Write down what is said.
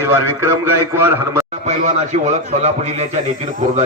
विक्रम गायकवाड, हनुमान पैलवान अशी ओळख सोलापूर जिल्ह्याच्या नितीन खुर्दा.